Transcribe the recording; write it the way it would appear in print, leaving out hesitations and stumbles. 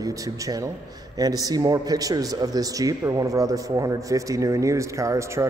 YouTube channel. And to see more pictures of this Jeep or one of our other 450 new and used cars, trucks,